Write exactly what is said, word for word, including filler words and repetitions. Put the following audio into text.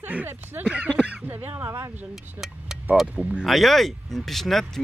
La pichenote, je la fais, je la vire en envers, puis j'ai une pichenote. Ah, t'es pas obligé. Aïe aïe! Une pichenote qui